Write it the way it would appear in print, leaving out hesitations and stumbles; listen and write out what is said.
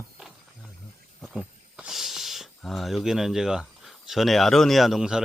아, 여기는 제가 전에 아로니아 농사를